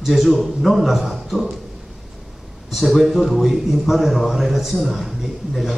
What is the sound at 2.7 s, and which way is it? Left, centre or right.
A man's voice, centre.